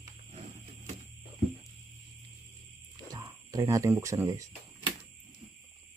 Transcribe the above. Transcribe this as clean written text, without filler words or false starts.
Try natin buksan, guys.